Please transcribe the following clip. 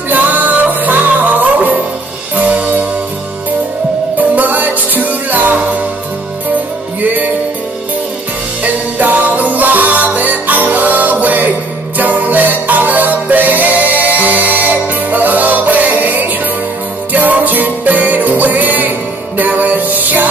Long, much too long, yeah. And all the while that I'm away, don't let our love fade away. Don't you fade away. Now it's